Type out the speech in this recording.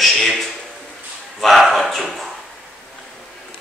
Várhatjuk.